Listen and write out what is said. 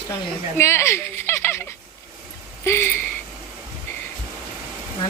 ఇష్టం లేదు.